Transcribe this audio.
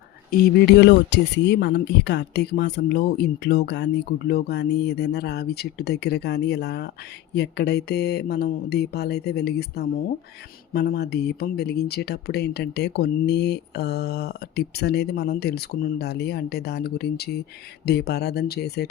ఈ వీడియోలో వచ్చేసి మనం ఈ కార్తీక మాసంలో ఇంట్లో కానీ, గుడిలో కానీ, ఏదైనా రావి చెట్టు దగ్గర కానీ, ఇలా ఎక్కడైతే మనం దీపాలైతే వెలిగిస్తామో, మనం ఆ దీపం వెలిగించేటప్పుడు ఏంటంటే కొన్ని టిప్స్ అనేది మనం తెలుసుకుని ఉండాలి. అంటే దాని గురించి దీపారాధన చేసే.